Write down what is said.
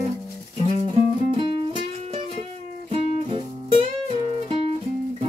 (no speech)